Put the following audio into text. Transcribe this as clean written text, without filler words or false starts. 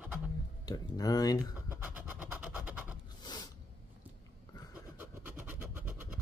39.